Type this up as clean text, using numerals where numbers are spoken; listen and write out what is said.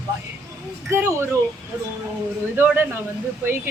பயங்கர ஒரு ஒரு ஒரு இதோட நான் வந்து போய்கிட்டு.